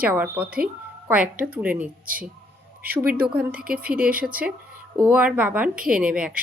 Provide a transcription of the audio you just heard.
যাওয়ার পথেই কয়েকটা তুলে নিচ্ছি। সুবীর দোকান থেকে ফিরে এসেছে, ও আর বাবান খেয়ে নেবে।